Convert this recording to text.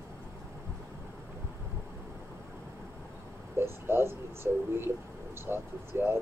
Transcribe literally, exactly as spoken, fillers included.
بس لازم نسويله فحوصات زيادة.